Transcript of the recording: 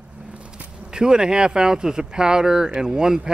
2.5 ounces of powder and 1